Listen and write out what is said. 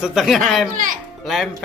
Setengah lempeng.